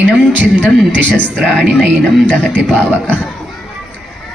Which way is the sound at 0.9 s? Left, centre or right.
Left.